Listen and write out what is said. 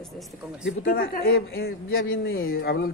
De este Congreso. Diputada, ya viene, habló el